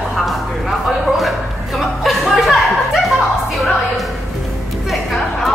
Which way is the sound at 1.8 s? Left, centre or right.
Centre.